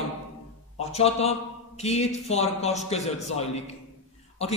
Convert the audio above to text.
A csata két farkas között zajlik. Akik